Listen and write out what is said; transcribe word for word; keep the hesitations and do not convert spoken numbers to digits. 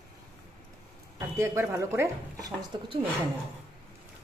আর দিয়ে একবার ভালো করে সমস্ত কিছু মেখে নেব।